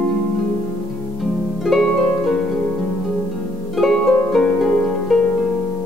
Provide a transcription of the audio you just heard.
(no speech)